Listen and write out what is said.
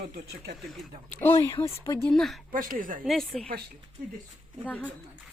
Дочок, я тобі дам. Ой, господі, на. Пошли, зайчик. Неси. Пошли. Іди сюди. Іди до мене.